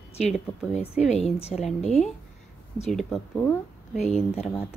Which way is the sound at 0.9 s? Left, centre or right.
Left.